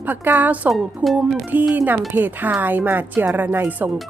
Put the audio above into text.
พเก้าทรงพุ่มที่นำเพทายมาเจียระไนทรง